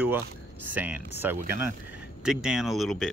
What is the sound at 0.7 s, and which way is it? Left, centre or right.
Rub, centre.